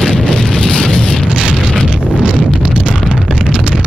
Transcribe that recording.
(no speech)